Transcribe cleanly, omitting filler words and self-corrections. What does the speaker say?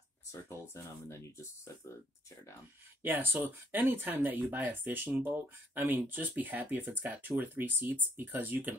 circles in them, and then you just set the chair down. Yeah, so anytime that you buy a fishing boat, I mean, just be happy if it's got 2 or 3 seats, because you can